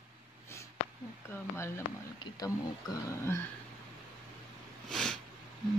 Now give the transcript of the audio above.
Mocha, mahal na mahal kita, Mocha.